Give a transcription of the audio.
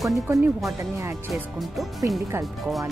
కొన్ని కొన్ని వాటర్ని యాడ్ చేసుకుంటూ పిండి కలుపుకోవాలి.